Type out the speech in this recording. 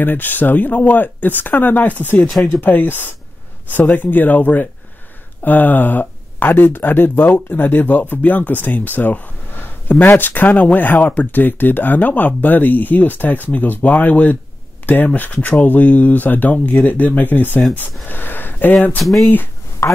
So you know what? It's kind of nice to see a change of pace so they can get over it. I did vote, and I did vote for Bianca's team. So the match kind of went how I predicted. I know my buddy, he was texting me, goes, why would Damage Control lose? I don't get it. Didn't make any sense. And to me, I